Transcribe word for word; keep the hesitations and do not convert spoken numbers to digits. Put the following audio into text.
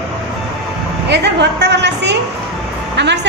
এই যে ভর্তা বানাচ্ছি আমার।